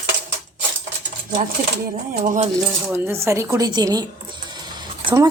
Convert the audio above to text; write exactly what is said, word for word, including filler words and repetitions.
ಜಾಸ್ತಿ ಕುಡಿಯಲ್ಲ, ಯಾವಾಗಾದ್ರೂ ಒಂದು ಸರಿ ಕುಡಿತೀನಿ. ತುಂಬ.